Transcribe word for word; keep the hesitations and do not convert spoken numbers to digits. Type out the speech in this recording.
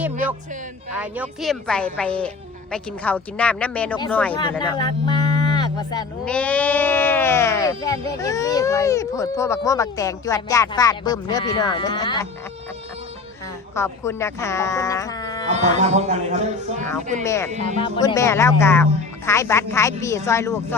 มยกอ่ายกทีมไปไปไปกินข้าวกินน้ำน้ำแม่นกน้อยพุ่นละเนาะ น่ารักมากว่าซั่นโอ้ แน่ ยแฟนเพจ FC ข่อย โพดโพบักโม่บักแตงจวดจาดฟาดบึ้มเนื้อพี่น้องเด้อขอบคุณนะคะ ขอบคุณนะคะ เอาปล่อยมาพร้อมกันเลยครับ เอาคุณแม่ คุณแม่แล้วก็ขายบัตรขายปีซอยลูกซ